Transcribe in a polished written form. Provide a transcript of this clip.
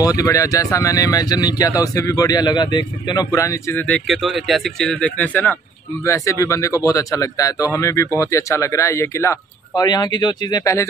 बहुत ही बढ़िया, जैसा मैंने इमेजिन नहीं किया था उससे भी बढ़िया लगा। देख सकते हो ना पुरानी चीज़ें देख के, तो ऐतिहासिक चीज़ें देखने से ना वैसे भी बंदे को बहुत अच्छा लगता है। तो हमें भी बहुत ही अच्छा लग रहा है ये किला। और यहाँ की जो चीज़ें पहले।